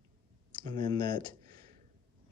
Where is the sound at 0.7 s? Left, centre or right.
Centre.